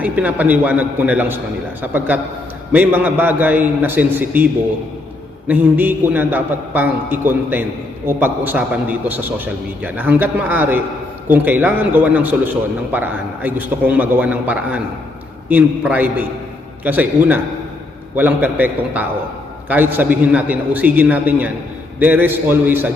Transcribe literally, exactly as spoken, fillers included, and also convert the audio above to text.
Ipinapaliwanag ko na lang sa kanila sapagkat may mga bagay na sensitibo na hindi ko na dapat pang i-content o pag-usapan dito sa social media, na hanggat maaari, kung kailangan gawa ng solusyon ng paraan, ay gusto kong magawa ng paraan in private. Kasi una, walang perpektong tao. Kahit sabihin natin na usigin natin yan, there is always a